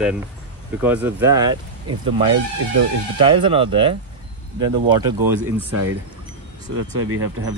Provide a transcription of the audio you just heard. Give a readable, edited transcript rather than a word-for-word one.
Then because of that, if the tiles are not there, then the water goes inside. So that's why we have to have